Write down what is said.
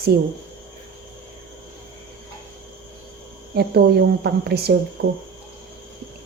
Ito yung pang-preserve ko.